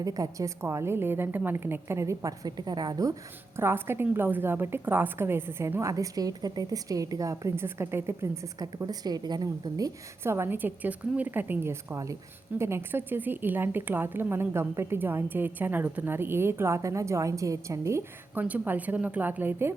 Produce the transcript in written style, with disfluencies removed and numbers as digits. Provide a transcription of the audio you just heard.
Cut చేసుకోవాలి, లేదంటే మనకి నెక్ అనేది పర్ఫెక్ట్గా రాదు. Cross cutting blouse కాబట్టి క్రాస్గా వేసేసాను. అదే స్ట్రేట్ కట్ అయితే స్ట్రేట్గా, ప్రిన్సెస్ కట్ అయితే ప్రిన్సెస్ కట్ కూడా స్ట్రేట్గానే ఉంటుంది. సో అవన్నీ చెక్ చేసుకుని మీరు కటింగ్ చేసుకోవాలి. ఇంకా నెక్స్ట్ వచ్చేసి ఇలాంటి క్లాత్లో మనం గమ్ పెట్టి జాయిన్ చేయొచ్చా అని అడుగుతున్నారు. ఏ క్లాత్ అయినా జాయిన్ చేయొచ్చండి. కొంచెం పలుచగా ఉన్న క్లాత్లు అయితే.